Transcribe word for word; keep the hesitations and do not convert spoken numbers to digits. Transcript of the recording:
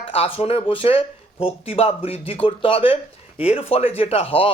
আসনে বসে ভক্তিভাব বৃদ্ধি করতে হবে। এর ফলে যেটা হয়।